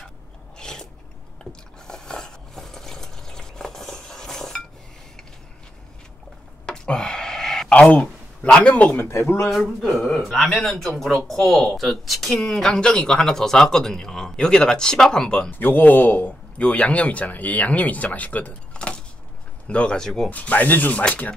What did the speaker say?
아우, 라면 먹으면 배불러요, 여러분들. 라면은 좀 그렇고 저 치킨 강정 이거 하나 더 사왔거든요. 여기다가 치밥 한번, 요 양념 있잖아요. 이 양념이 진짜 맛있거든. 넣어가지고 마요네즈도 맛있긴.